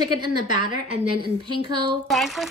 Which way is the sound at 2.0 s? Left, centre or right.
Centre.